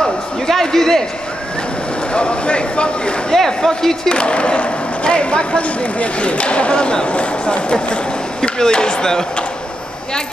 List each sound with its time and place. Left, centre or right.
0.0 s a sound: centre
2.1 s a man's voice: left
3.3 s speech: centre
4.1 s a man's voice: left
7.7 s speech: centre